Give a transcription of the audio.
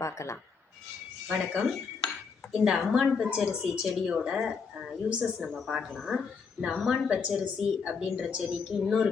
பார்க்கலாம். வணக்கம். இந்த அம்மான் பச்சரிசி செடியோட யூசஸ் நம்ம பார்க்கலாம். இந்த அம்மான் பச்சரிசி அப்படின்ற செடிக்கு இன்னொரு